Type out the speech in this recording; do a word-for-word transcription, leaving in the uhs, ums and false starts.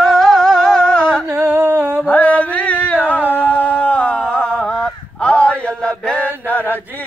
آيل ڀينر جي۔